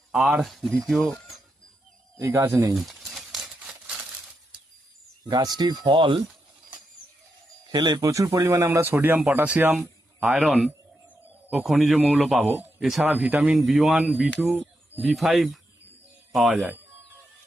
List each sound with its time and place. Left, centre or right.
0.1 s speech: centre
2.7 s crumpling: centre
5.3 s speech: right
7.7 s speech: right
8.0 s speech: right
8.8 s speech: right; by 13.1 s centre
13.1 s speech: centre